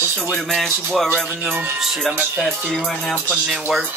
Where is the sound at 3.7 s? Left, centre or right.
Centre.